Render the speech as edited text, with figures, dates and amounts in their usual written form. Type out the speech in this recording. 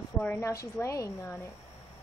Floor, and now she's laying on it.